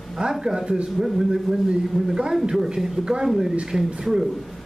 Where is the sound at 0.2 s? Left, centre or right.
Right.